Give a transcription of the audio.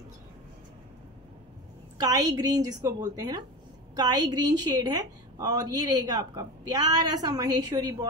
काई ग्रीन जिसको बोलते हैं ना, काई ग्रीन शेड है। और ये रहेगा आपका प्यारा सा महेश्वरी।